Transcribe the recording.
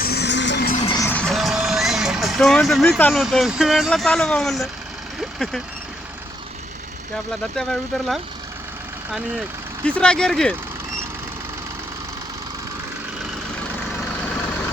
तो म्हणतो मी चालवतो. मी म्हटलं चालव बा म्हणलं. ते आपला दत्त्याबाई उतरला आणि तिसरा गेर घे.